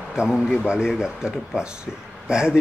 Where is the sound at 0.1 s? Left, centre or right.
Centre.